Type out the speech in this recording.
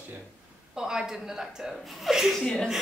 Year? Well, I did an elective. Yeah.